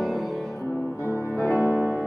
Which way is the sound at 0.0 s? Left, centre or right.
Centre.